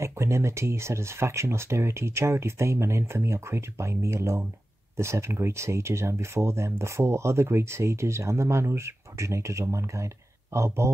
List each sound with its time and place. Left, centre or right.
0.0 s speech: right